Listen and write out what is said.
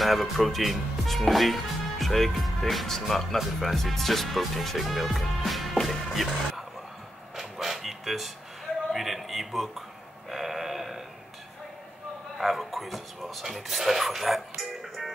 I have a protein smoothie shake thing. It's not nothing fancy. It's just protein shake, milk, and yep. I'm gonna eat this, read an ebook, and I have a quiz as well, so I need to study for that.